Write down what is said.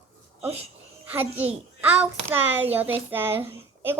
아직 9살, 8살,